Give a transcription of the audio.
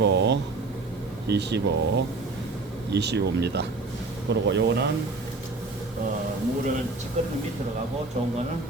25, 25, 25입니다. 그리고 요거는 물을 찌꺼기 밑으로 가고 좋은 거는.